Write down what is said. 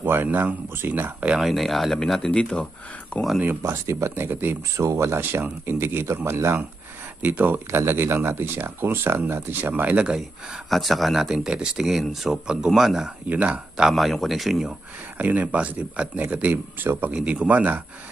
Wire ng busina. Kaya ngayon ay aalamin natin dito kung ano yung positive at negative. So wala siyang indicator man lang. Dito, ilalagay lang natin siya kung saan natin siya mailagay at saka natin tetestingin. So pag gumana, yun na, tama yung connection nyo. Ayun na yung positive at negative. So pag hindi gumana,